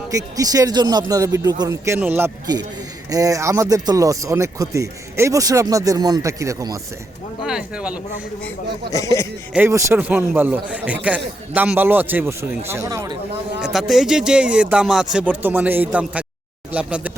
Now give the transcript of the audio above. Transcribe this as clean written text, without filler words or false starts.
কিসের জন্য আপনারা ভিডিও করেন, কেন, লাভ কি? আমাদের তো লস, অনেক ক্ষতি। এই বছর আপনাদের মনটা কিরকম আছে? এই বছর মন ভালো, দাম ভালো আছে এই বছর ইনশাল্লাহ। তাতে এই যে যে দাম আছে বর্তমানে, এই দাম থাকলে আপনাদের।